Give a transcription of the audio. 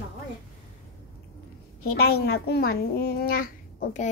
Thì đây là của mình nha. Ok.